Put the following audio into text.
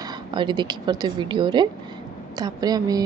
ଆଉ ଏଠି ଦେଖିପାରୁଥିବେ ଭିଡ଼ିଓରେ। ତାପରେ ଆମେ।